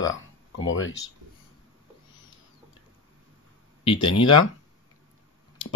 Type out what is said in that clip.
Como veis, y teñida.